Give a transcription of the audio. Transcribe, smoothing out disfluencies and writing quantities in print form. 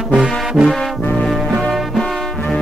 (no speech)